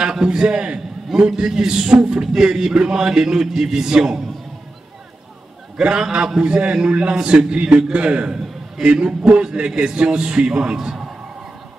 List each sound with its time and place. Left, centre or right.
0.0 s a man's voice: centre
5.8 s a man's voice: right
10.8 s a sound: centre